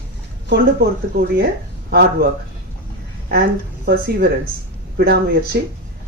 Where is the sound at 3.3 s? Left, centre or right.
Right.